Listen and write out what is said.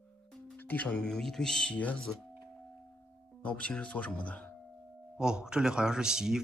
这地上有一堆鞋子，闹不清是做什么的。哦，这里好像是洗衣。